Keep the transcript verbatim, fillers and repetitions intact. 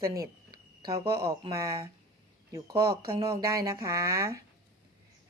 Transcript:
สนิทเขาก็ออกมา อยู่คอกข้างนอกได้นะคะ